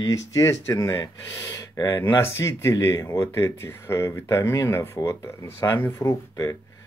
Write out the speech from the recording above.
Естественные носители вот этих витаминов, вот сами фрукты.